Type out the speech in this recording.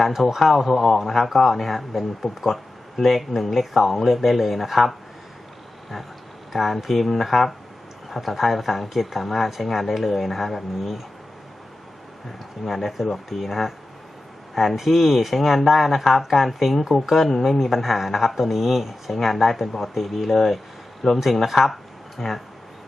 การโทรเข้าโทรออกนะครับ ก็นี่ฮะเป็นปุ่มกดเลข1เลข2เลือกได้เลยนะครับ การพิมพ์นะครับ ภาษาไทยภาษาอังกฤษสามารถใช้งานได้เลยนะฮะแบบนี้ ใช้งานได้สะดวกดีนะฮะ แผนที่ใช้งานได้นะครับ การ sync Google ไม่มีปัญหานะครับ ตัวนี้ใช้งานได้เป็นปกติดีเลย รวมถึงนะครับนะฮะ